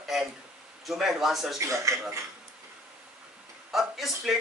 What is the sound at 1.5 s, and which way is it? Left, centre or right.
Speech, right.